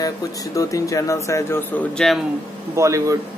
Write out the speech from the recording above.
कुछ 2-3 चैनल्स है जो जैम बॉलीवुड।